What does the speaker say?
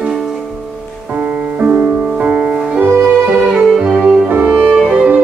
(no speech)